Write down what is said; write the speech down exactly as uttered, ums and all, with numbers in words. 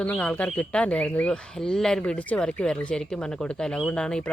ഒന്നും ആൾക്കാർ കിട്ടാണ്ടായിരുന്നു. ഇത് എല്ലാവരും പിടിച്ച് പറിക്കുമായിരുന്നു ശരിക്കും പറഞ്ഞാൽ കൊടുക്കാനില്ല. അതുകൊണ്ടാണ് ഈ.